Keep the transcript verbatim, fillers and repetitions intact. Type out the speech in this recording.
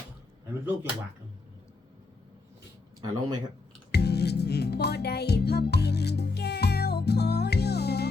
ให้มันลงจังหวะ อ่าลองไหมครับ บ่ได้พระปิ่นแก้วขอยอ